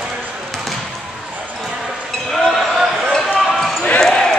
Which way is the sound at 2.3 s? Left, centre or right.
Centre.